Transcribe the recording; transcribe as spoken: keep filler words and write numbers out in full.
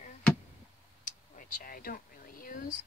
Which I don't really use.